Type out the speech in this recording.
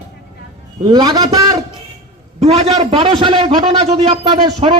লাগাতার 2012 সালের ঘটনা যদি আপনাদের স্মরণ।